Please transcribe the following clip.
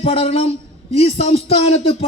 പടരണം, ഈ സംസ്ഥാനത്ത്.